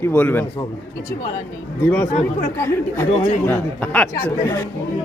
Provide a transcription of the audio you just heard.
কি বলবেন? কিছু বলার নেই। আমি কোনো কমেন্ট করতে চাই না।